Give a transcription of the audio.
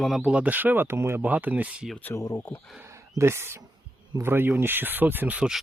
Вона була дешева, тому я багато не сіяв цього року. Десь в районі 600-700.